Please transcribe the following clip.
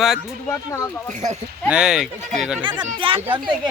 এই রেকর্ড হচ্ছে।